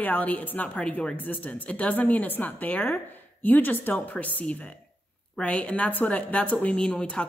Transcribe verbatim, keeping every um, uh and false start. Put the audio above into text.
Reality. It's not part of your existence. It doesn't mean it's not there. You just don't perceive it, right? And that's what I, that's what we mean when we talk